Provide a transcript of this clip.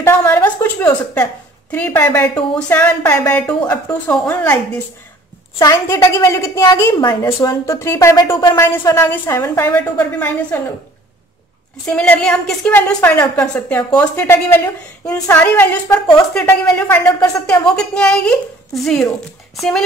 हमारे पास कुछ भी हो सकता है, 3 pi by 2, 7 pi by 2, up to so on like this. Sine theta की वैल्यू कितनी आ गई? -1। तो 3 pi by 2 पर -1 आ गई, 7 pi by 2 पर भी -1। सिमिलरली हम किसकी values find out कर सकते हैं? कोस थीटा की वैल्यू। इन सारी वैल्यूज पर कोस थीटा की value find out कर सकते हैं, वो कितनी आएगी? 0। सिमिलर।